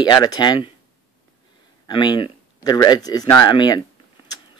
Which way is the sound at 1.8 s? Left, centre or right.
Centre.